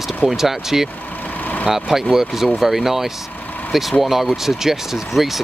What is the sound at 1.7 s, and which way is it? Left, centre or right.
Speech, centre.